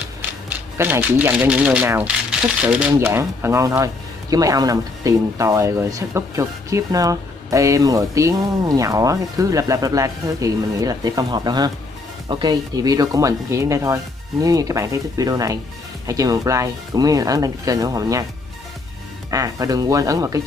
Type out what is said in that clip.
Cái này chỉ dành cho những người nào thích sự đơn giản và ngon thôi, chứ mấy ông nào mà thích tìm tòi rồi set up cho kiếp nó êm rồi tiếng nhỏ cái thứ lặp lặp lặp la cái thứ thì mình nghĩ là sẽ không hợp đâu ha. Ok, thì video của mình cũng chỉ đến đây thôi. Nếu như các bạn thấy thích video này, hãy cho mình một like cũng như là ấn đăng ký kênh ủng hộ mình nha. À, và đừng quên ấn vào cái.